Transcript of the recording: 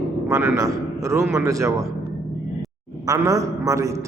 মানে না, রু মানে যাওয়া। আনা মারিদ।